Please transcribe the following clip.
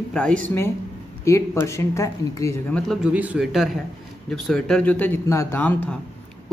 Price में 8% का increase हो गया। मतलब जो भी स्वेटर है, जब स्वेटर जो था जितना दाम था।